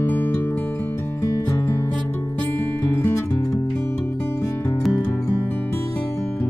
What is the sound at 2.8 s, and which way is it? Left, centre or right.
Music, left.